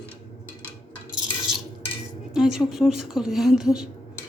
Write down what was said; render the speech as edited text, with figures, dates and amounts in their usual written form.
Ay çok zor sıkılıyor. Dur.